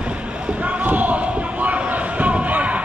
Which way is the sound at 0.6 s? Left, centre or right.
Right.